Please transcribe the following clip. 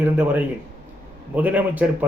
இருந்த வரையில் முதலமைச்சர்.